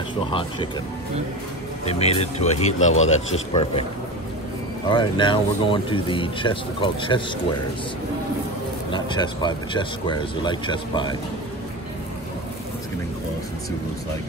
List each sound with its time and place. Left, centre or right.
0.3 s speech: centre
1.9 s speech: centre
4.8 s speech: centre
8.9 s speech: centre